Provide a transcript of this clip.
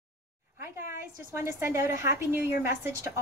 Hi guys, just wanted to send out a Happy New Year message to